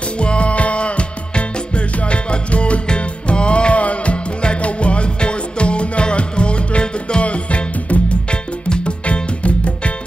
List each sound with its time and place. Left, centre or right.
0.2 s music: left